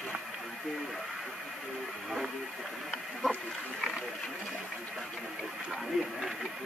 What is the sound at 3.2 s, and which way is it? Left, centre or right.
Pig, centre.